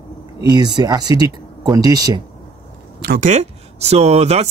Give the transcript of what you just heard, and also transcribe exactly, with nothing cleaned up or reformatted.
is acidic condition. Okay, so that's.